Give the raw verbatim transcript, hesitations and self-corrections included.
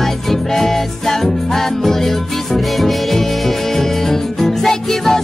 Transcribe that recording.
Mais depressa, amor, eu te escreverei. Sei que você.